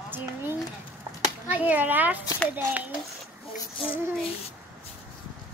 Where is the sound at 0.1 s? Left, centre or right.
Right.